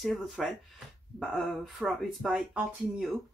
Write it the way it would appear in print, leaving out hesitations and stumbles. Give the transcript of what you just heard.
Silver thread. It's by Artimio.